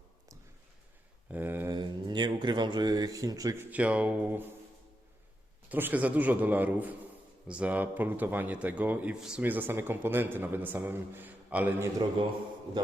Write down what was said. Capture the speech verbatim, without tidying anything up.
Nie ukrywam, że Chińczyk chciał troszkę za dużo dolarów za polutowanie tego i w sumie za same komponenty, nawet na samym, ale niedrogo udało.